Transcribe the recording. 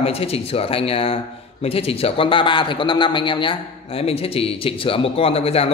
Mình sẽ chỉnh sửa thành mình sẽ chỉnh sửa con 33 thành con 55 anh em nhé. Đấy, mình sẽ chỉ chỉnh sửa một con trong cái dàn.